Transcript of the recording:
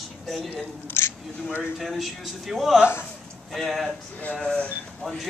And you can wear your tennis shoes if you want. On